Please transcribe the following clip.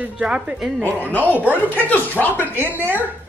Just drop it in there. Hold on. No, bro, you can't just drop it in there.